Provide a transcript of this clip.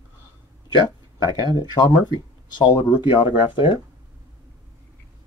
Jeff, back at it. Sean Murphy. Solid rookie autograph there.